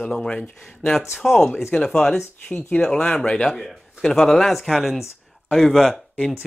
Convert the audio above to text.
The long range. Now Tom is going to fire this cheeky little Land Raider. Yeah. He's going to fire the lascannons over into